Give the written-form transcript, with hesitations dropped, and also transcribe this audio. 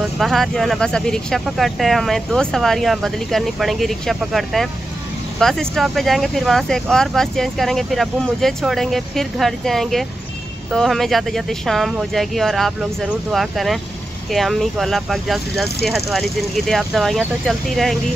बाहर जो है ना बस अभी रिक्शा पकड़ते हैं, हमें दो सवारियाँ बदली करनी पड़ेंगी। रिक्शा पकड़ते हैं, बस स्टॉप पे जाएंगे, फिर वहाँ से एक और बस चेंज करेंगे, फिर अब्बू मुझे छोड़ेंगे, फिर घर जाएंगे। तो हमें जाते जाते शाम हो जाएगी। और आप लोग ज़रूर दुआ करें कि अम्मी को अल्लाह पाक जल्द से जल्द सेहत वाली ज़िंदगी दे। अब दवाइयाँ तो चलती रहेंगी।